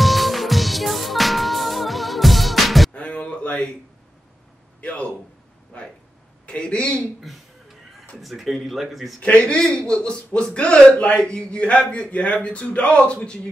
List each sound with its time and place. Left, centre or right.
0.0 s music: centre
2.9 s a sound: left
4.8 s speech: left
6.4 s speech: left
7.2 s a sound: centre
8.2 s speech: centre
9.5 s speech: centre